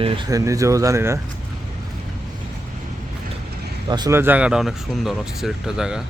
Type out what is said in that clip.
নিজেও জানি না। তো আসলে জায়গাটা অনেক সুন্দর, অস্থির একটা জায়গা।